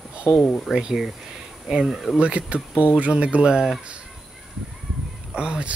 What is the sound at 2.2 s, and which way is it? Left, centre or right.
Speech, right.